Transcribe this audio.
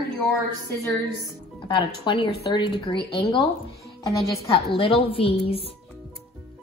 Your scissors about a 20 or 30 degree angle, and then just cut little V's.